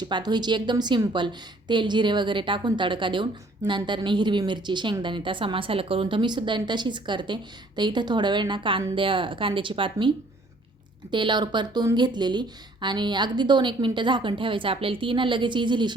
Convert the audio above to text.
पात व्हायची एकदम सिंपल, तेल जिरे वगैरे टाकून तडका देऊन नंतर हिरवी मिरची, शेंगदाणे तसा मसाला करून, तर मी सुद्धा तशीच करते. तर इथं थोडा वेळ ना कांद्याची पात मी तेलावर परतून घेतलेली आणि अगदी 2-1 मिनटं झाकण ठेवायचं आपल्याला, ती ना लगेच इझिली.